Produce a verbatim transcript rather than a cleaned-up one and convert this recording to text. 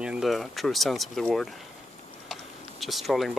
In the true sense of the word. Just strolling by.